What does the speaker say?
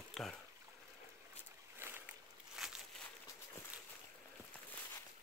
Туттар.